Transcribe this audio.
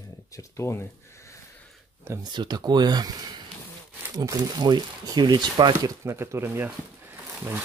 Чертоны. Там все такое. Вот мой Hewlett Packard, на котором я.